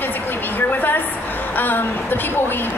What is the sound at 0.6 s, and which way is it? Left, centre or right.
A woman's voice, left.